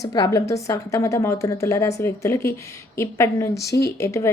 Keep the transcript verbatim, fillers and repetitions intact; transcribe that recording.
ప్రాబ్లంతో సతమతం అవుతున్న తులారాశి వ్యక్తులకి ఇప్పటి నుంచి ఎటువంటి.